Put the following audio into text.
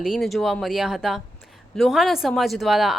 લીન જોવા મળ્યા હતા. લોહાણા સમાજ દ્વારા.